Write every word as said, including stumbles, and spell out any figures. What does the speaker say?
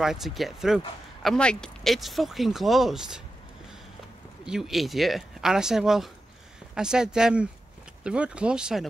Try to get through. I'm like, it's fucking closed, you idiot. And I said, well, I said, um, the road closed sign up.